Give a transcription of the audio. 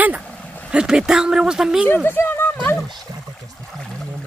Anda, respeta, hombre, vos también. Yo no estoy haciendo nada malo.